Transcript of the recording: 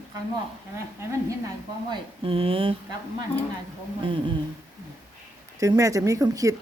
ข้างนอกใช่ไหมให้มันเห็นหน้าเจ้าของไว้ อืม กลับมาเห็นหน้าเจ้าของไว้ อืมถึงแม้จะมีความคิด